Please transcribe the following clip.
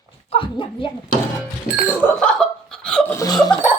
Koj nang ya.